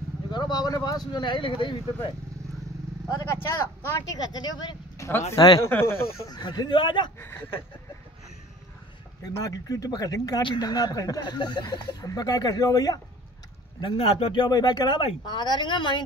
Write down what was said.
ये करो बाबा ने पास सुजन आई लिख दे भीतर पे। और कच्चा कांटी खच दियो फिर। खच दियो आजा। ते मां की चूत पकड़ सिंह कांटी नंगा पकड़। हम पकाए कैसे हो भैया? नंगा हाथों त्यो भाई, भाई करा भाई। आधारिंगा।